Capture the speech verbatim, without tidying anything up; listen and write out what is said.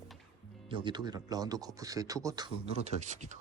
여기도 이런 round cuffs의 two button으로 되어 있습니다.